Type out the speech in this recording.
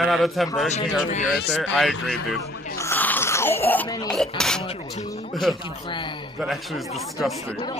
Out of 10 Burger King RP right there. I agree, dude. That actually is disgusting.